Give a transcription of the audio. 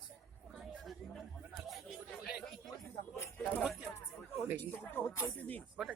দেখি।